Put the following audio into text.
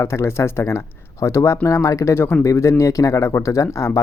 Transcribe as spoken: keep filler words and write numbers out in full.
থাকলে সাইজ থাকে না। হয়তোবা আপনারা মার্কেটে যখন বেবিদের নিয়ে কেনাকাটা করতে যান।